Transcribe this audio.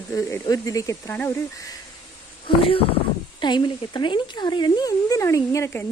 ഒരു ഇതിലേക്ക് എത്താണ്, ഒരു ടൈമിലേക്ക് എത്തണം. എനിക്കറിയില്ല നീ എന്തിനാണ് ഇങ്ങനെയൊക്കെ.